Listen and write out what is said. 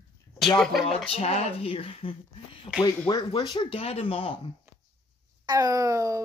Yeah, bro, Chad here. Wait, where's your dad and mom? Oh.